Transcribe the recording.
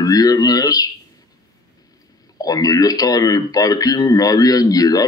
Viernes, cuando yo estaba en el parking, no habían llegado.